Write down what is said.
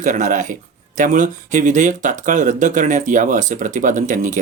करणारं आहे. त्यामुळं हे विधेयक तात्काळ रद्द करण्यात यावं, असे प्रतिपादन त्यांनी केलं.